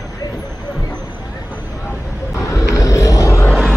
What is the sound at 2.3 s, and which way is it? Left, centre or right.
Vehicle, left.